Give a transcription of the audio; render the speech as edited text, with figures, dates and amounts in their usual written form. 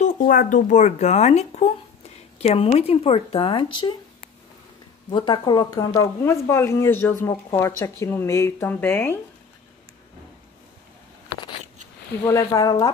O adubo orgânico, que é muito importante. Vou estar colocando algumas bolinhas de osmocote aqui no meio também. E vou levar ela lá